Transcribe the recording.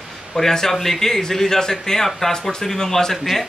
और यहाँ से आप लेके इजीली जा सकते हैं। आप ट्रांसपोर्ट से भी मंगवा सकते हैं।